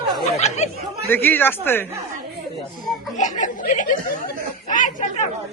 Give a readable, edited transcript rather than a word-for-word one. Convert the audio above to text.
দেখিস আসতে।